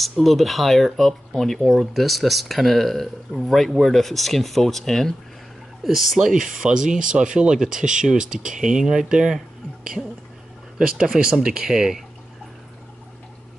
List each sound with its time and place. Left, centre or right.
0.2 s speech: centre
5.9 s speech: centre
6.3 s speech: centre
11.1 s speech: centre